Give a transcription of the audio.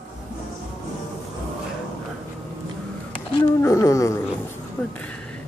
No, no, no, no, no, no.